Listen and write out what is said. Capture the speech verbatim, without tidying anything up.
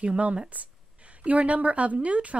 Few moments. Your number of neutrons.